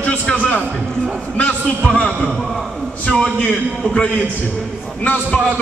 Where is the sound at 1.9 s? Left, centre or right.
Left.